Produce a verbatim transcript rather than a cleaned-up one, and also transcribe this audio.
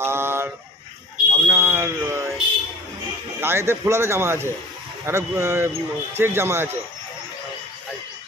আর আপনার গায়েতে ফুলানো জামা আছে, একটা চেক জামা আছে।